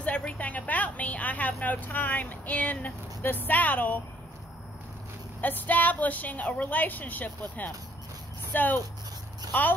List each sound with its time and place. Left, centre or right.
0.0 s a woman's voice: left
5.4 s a woman's voice: left